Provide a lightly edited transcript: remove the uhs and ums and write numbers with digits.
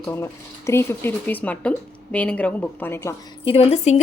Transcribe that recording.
350 rupees மட்டும். வேணுங்கிறவங்க book பண்ணிக்கலாம். இது வந்து சிங்கிள்.